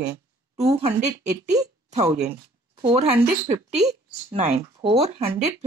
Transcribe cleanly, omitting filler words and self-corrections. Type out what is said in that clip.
280,000, 459, 400।